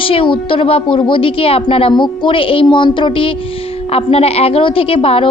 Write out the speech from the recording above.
উত্তর বা পূর্ব দিকে আপনারা মুখ করে এই মন্ত্রটি আপনারা 11 থেকে 12।